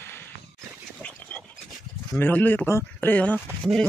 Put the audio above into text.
मेरा दिल ये पुकारे आना मेरे।